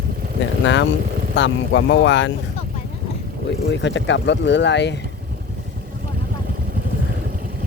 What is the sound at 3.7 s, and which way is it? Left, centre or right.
Speech, left.